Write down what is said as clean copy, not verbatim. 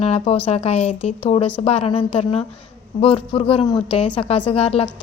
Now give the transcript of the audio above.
उन्हाळा पावसाळा काय आहे ते. थोडंसं 12 नंतरनं भरपूर गरम होतं आहे, सकाळचं गार लागतं.